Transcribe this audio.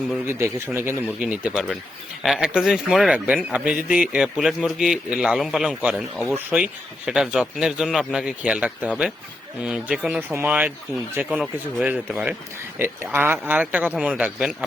মুরগি দেখে শুনে কিন্তু মুরগি নিতে পারবেন। একটা জিনিস মনে রাখবেন, আপনি যদি পুলেট মুরগি লালন পালন করেন অবশ্যই সেটার যত্নের জন্য আপনাকে খেয়াল রাখতে হবে। যে কোনো সময় যে কোনো কিছু হয়ে যেতে পারে। আর একটা কথা মনে রাখবেন।